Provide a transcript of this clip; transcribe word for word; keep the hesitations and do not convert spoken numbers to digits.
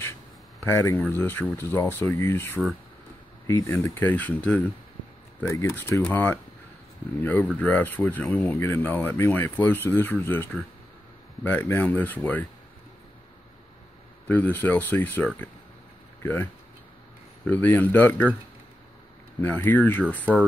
Padding resistor, which is also used for heat indication too. If that gets too hot, and you overdrive switch, and we won't get into all that. But anyway, it flows through this resistor, back down this way, through this L C circuit. Okay, through the inductor. Now here's your first.